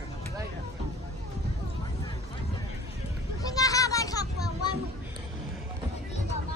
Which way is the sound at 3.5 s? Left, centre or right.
Centre.